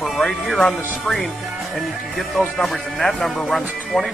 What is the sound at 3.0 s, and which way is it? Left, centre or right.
Speech, centre.